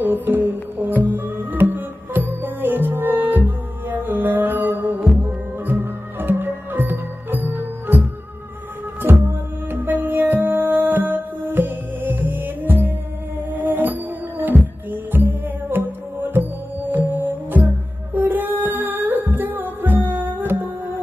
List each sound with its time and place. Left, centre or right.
0.0 s music: right